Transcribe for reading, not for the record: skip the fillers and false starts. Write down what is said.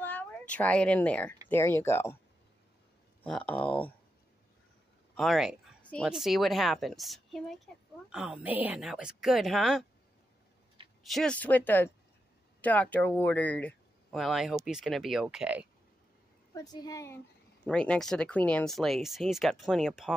Try it in there. There you go. Uh-oh. All right. See? Let's see what happens. He might get Oh, man, that was good, huh? Just what the doctor ordered. Well, I hope he's going to be okay. What's he hanging? Right next to the Queen Anne's lace. He's got plenty of paw.